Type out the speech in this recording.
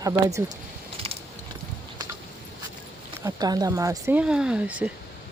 આ બાજુ આ કાંદામાં આવશે, અહીંયા આવશે.